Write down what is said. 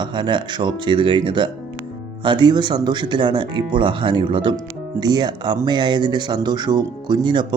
Ahana shop ചെയ്ത് കഴിഞ്ഞത്. അതീവ സന്തോഷത്തിലാണ് ഇപ്പോൾ അഹാനയുള്ളതും. ദിയ അമ്മയായതിന്റെ സന്തോഷവും കുഞ്ഞിനൊപ്പം.